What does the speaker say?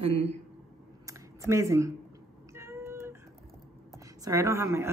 And it's amazing. Sorry, I don't have my